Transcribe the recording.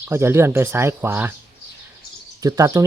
ก็จะเลื่อนไปซ้ายขวา จุดตัดตรง